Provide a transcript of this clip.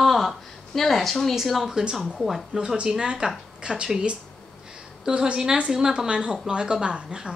ก็เนี่ยแหละช่วงนี้ซื้อรองพื้น 2 ขวด Neutrogena กับ Catrice Neutrogena ซื้อมาประมาณ 600 กว่าบาทนะคะ